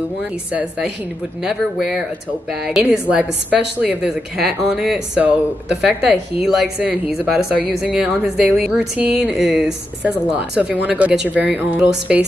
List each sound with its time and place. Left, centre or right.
0.5 s speech: centre
4.4 s speech: centre
5.2 s speech: centre
5.9 s speech: centre